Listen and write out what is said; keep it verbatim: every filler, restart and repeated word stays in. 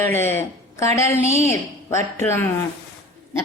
ஏழு. கடல் நீர் வற்றும்.